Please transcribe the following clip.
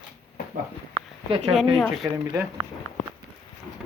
Bak. Geç arkayı Yanıyor. çekelim bir de.